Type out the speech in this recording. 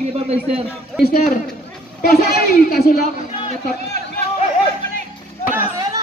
Meister. Meister. Pasay! Kaso lang.